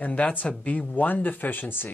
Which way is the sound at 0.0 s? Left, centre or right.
Left.